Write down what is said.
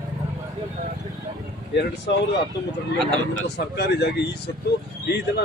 2019ರಲ್ಲಿ ಮಾಡಿದಂಥ ಸರ್ಕಾರಿ ಜಾಗ ಈ ಸತ್ತು ಈ ದಿನ.